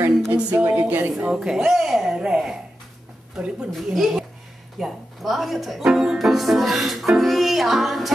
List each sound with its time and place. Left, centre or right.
0.3 s a woman's voice: right
1.2 s speech: centre
3.7 s speech: centre